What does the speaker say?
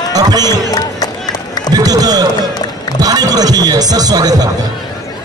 अपनी विद्युत वाणी को रखेंगे। सर स्वागत है आपका।